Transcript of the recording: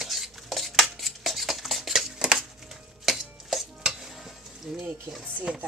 I know you can't see it.